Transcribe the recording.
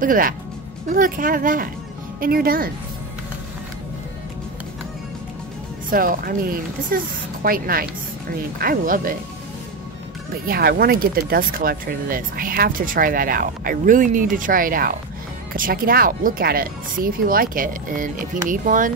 Look at that. Look at that. And you're done. So, I mean, this is quite nice. I mean, I love it. But yeah, I want to get the dust collector to this. I have to try that out. I really need to try it out. Check it out. Look at it. See if you like it. And if you need one,